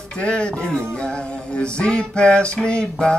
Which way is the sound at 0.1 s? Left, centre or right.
Centre.